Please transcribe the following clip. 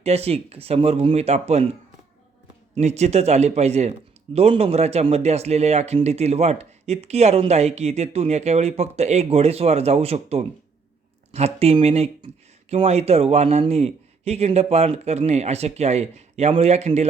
ऐतिहासिक समरभूमीत आपण निश्चितच आले पाहिजे. दोन डोंगराच्या मध्ये असलेल्या या खिंडीतील वाट इतकी अरुंद आहे की तेथून एकावेळी फक्त एक घोडेस्वार जाऊ शकतो. हत्ती, मेणे किंवा इतर वाहनांनी ही खिंड पार करणे अशक्य आहे. यामुळे या खिंडीला.